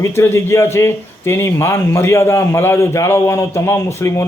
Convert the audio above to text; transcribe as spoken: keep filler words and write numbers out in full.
પવિત્ર જગ્યા છે. તેની માન મર્યાદા મલાજો જાળવવાનો તમામ મુસ્લિમોને.